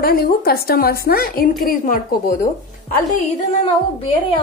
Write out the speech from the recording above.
ನೀವು ಕಸ್ಟಮರ್ಸ್ ನ ಇನ್ಕ್ರೀಸ್ ಮಾಡ್ಕೋಬಹುದು. ಅಲ್ಲದೆ ಇದನ್ನ ನಾವು ಬೇರೆ.